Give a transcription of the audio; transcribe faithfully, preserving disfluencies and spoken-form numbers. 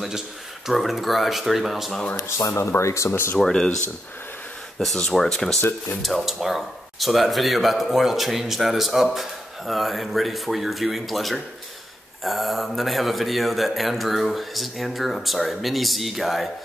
I just drove it in the garage thirty miles an hour, slammed on the brakes, and this is where it is, and this is where it's gonna sit until tomorrow. So that video about the oil change, that is up uh, and ready for your viewing pleasure. Um, then I have a video that Andrew, is it Andrew? I'm sorry, Mini Z guy.